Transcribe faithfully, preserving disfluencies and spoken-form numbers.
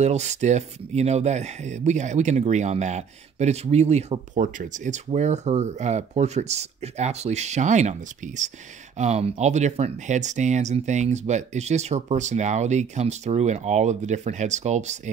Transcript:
Little stiff, you know, that we, we can agree on that, but it's really her portraits. It's where her uh, portraits absolutely shine on this piece. Um, all the different headstands and things, but it's just her personality comes through in all of the different head sculpts.